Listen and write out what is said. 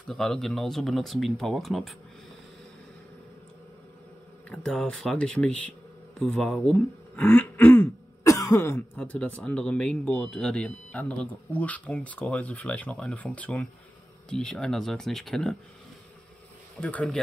Gerade genauso benutzen wie einen Powerknopf. Da frage ich mich, warum hatte das andere Mainboard, die andere Ursprungsgehäuse vielleicht noch eine Funktion, die ich einerseits nicht kenne. Wir können gerne.